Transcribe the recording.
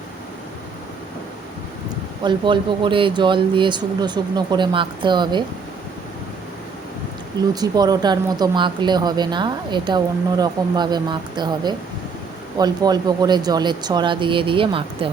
অল্প অল্প করে জল দিয়ে শুকনো শুকনো করে মাখতে হবে। লুচি পরোটার মতো মাখলে হবে না, এটা অন্য রকমভাবে মাখতে হবে। অল্প অল্প করে জলের ছড়া দিয়ে দিয়ে মাখতে হবে।